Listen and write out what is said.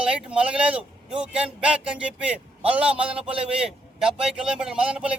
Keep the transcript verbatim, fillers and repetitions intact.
Light మలగలేదు, you can back అని చెప్పి మళ్ళా మదనపల్లి పోయి డెబ్బై కిలోమీటర్లు మదనపల్లి.